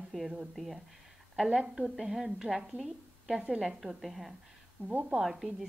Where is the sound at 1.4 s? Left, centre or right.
Centre.